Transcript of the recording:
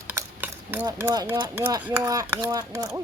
ยั่วยั่วยั่วยั่วยั่วยั่วยั่ว